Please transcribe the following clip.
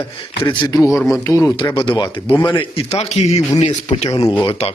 32 арматуру треба давати. Бо в мене і так її вниз потягнуло, отак.